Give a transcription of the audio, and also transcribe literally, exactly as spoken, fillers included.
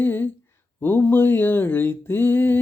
உம்மை அழைத்தேன்.